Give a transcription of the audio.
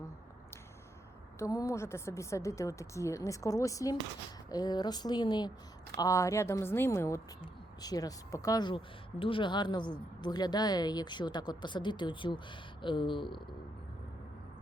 Тому можете собі садити отакі низькорослі рослини, а рядом з ними, от ще раз покажу, дуже гарно виглядає, якщо отак от посадити оцю.